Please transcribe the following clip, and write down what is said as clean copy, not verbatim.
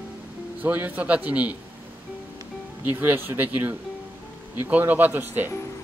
そういう人たちにリフレッシュできる憩いの場として。